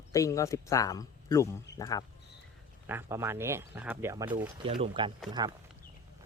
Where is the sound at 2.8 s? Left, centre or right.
Centre.